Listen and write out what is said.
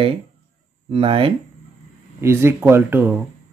9 is equal to.